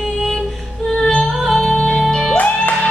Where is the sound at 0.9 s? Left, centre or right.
Centre.